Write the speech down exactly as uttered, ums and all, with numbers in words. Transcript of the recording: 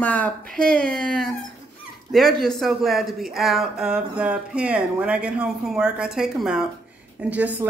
My pants. They're just so glad to be out of the pen. When I get home from work, I take them out and just